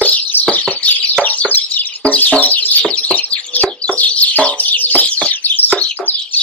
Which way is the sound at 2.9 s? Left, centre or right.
Left.